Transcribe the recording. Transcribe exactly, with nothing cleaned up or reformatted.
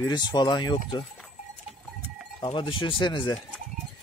Virüs falan yoktu. Ama düşünsenize.